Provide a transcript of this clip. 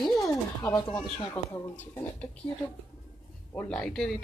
আবার তোমাদের সঙ্গে কথা বলছি। এখানে একটা কি একটা ও লাইটের।